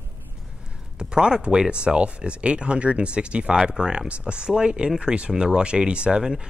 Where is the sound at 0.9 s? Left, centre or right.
Right.